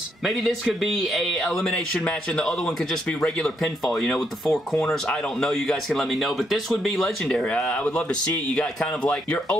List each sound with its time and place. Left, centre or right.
0.2 s speech: centre
2.0 s speech: centre
7.2 s speech: centre